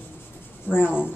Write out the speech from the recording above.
realm.